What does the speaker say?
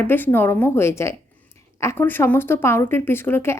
বেশ নরমও হয়ে যায়। এখন সমস্ত পাউরুটির পিসগুলোকে